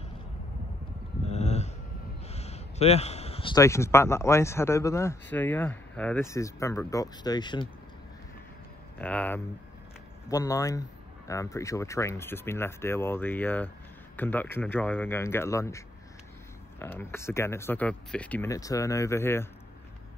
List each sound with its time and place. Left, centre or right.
1.2 s a sound: left
2.2 s a man's voice: left
8.9 s a man's voice: centre
16.8 s a man's voice: centre